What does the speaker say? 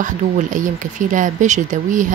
وحده والأيام كفيلة باش تداويه.